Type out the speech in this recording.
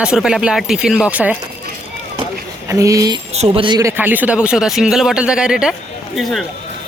50 रुपयाला आपला हा टिफिन बॉक्स आहे. आणि सोबतच इकडे खाली सुद्धा बघू शकता. सिंगल बॉटलचा काय रेट आहे? 20 रुपये.